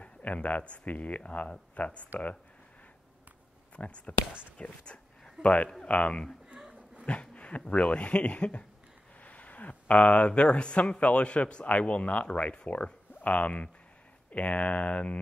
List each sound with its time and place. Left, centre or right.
0.0 s speech: left
3.7 s speech: left
4.3 s speech: right
4.6 s speech: left
6.5 s a sound: centre
7.1 s speech: left